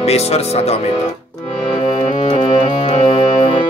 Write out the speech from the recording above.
بی سر صدا می‌ده.